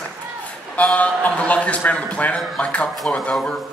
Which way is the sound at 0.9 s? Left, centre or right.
Centre.